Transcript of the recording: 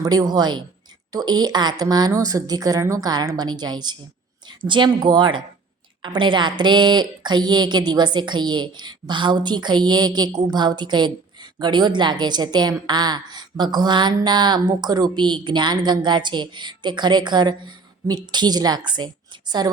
સાંભળ્યું હોય તો એ આત્માનું શુદ્ધિકરણનું કારણ બની જાય છે. જેમ ગોળ આપણે રાત્રે ખાઈએ કે દિવસે ખાઈએ, ભાવથી ખાઈએ કે કુભાવથી ખાઈએ, ગળ્યો જ લાગે છે. તેમ આ ભગવાનના મુખરૂપી જ્ઞાન ગંગા છે તે ખરેખર મીઠી જ લાગશે. સર્વ.